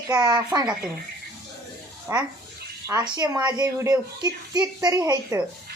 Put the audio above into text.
का सांगा तुम्ही. हा, असे माझे व्हिडिओ कित्येक तरी आहेत.